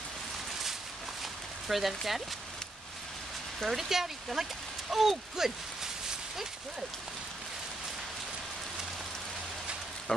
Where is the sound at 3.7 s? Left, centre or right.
Centre.